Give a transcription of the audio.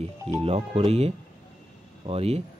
ये लॉक हो रही है और ये।